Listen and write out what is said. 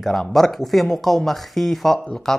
غرام برك، وفيه مقاومة خفيفة.